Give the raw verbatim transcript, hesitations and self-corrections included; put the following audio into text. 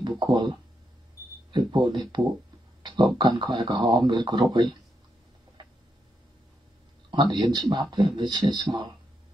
បុគ្គល ពីពួកនេះពួកធ្លាប់កាន់ខ្មែរក្រហមមានគោរពអី អត់រៀនច្បាប់ទេ វាជាឆ្ងល់។